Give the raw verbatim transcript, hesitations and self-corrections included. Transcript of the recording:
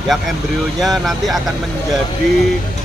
Yang embrionya nanti akan menjadi.